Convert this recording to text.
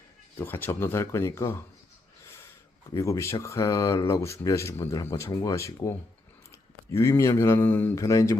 또 같이 업로드 할 거니까 위고비 시작하려고 준비하시는 분들 한번 참고하시고, 유의미한 변화인지.